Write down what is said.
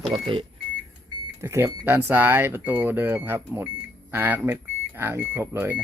ปกติ ตะเข็บด้านซ้ายประตูเดิมครับ หมดอาร์คเม็ดอาร์คอยู่ครบเลยนะ